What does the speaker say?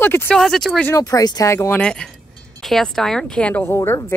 Look, it still has its original price tag on it. Cast iron candle holder.